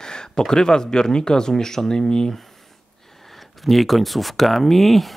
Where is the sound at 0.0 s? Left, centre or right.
Left.